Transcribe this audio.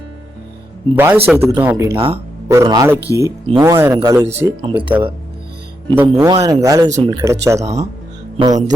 Boys எடுத்துக்கிட்டோம் அப்படின்னா ஒரு நாளைக்கு 3000 கேலரிஸு நம்மளுக்கு தேவை. இந்த 3000 கேலரிஸ் நம்மளுக்கு கிடைச்சாதான் நம்ம வந்து.